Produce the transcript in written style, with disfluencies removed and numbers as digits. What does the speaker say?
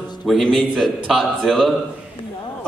Where he meets a Totzilla? No.